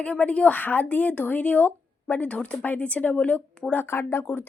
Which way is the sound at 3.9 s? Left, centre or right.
Left.